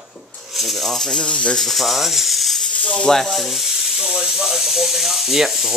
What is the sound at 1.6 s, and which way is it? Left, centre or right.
Sizzle, centre.